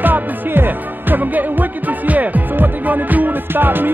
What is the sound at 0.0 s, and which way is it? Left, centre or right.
Music, right.